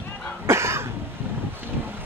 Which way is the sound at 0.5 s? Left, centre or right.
Right.